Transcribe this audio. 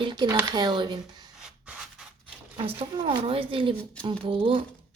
Тільки на Хеллоуін. В наступному розділі було.